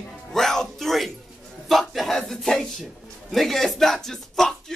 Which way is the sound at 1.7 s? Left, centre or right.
Centre.